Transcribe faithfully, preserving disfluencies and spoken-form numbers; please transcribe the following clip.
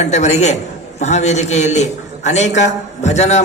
ಗಂಟೆವರೆಗೆ ಮಹಾವೇದಿಕೆಯಲ್ಲಿ ಅನೇಕ ಭಜನಾ.